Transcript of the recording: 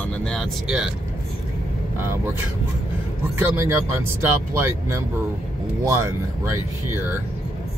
And that's it. We're coming up on stoplight number 1 right here.